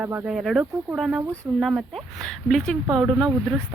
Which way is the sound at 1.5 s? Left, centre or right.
Right.